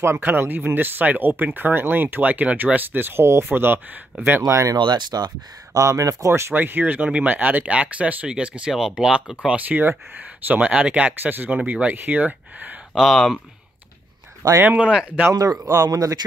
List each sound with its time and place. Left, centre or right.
0.0 s speech: right
3.4 s speech: right
4.5 s speech: right
5.1 s speech: right
5.7 s speech: right
6.5 s speech: right
7.1 s speech: centre
8.7 s speech: centre
9.7 s speech: right
10.7 s speech: centre
12.9 s speech: centre
14.8 s speech: centre
15.3 s speech: right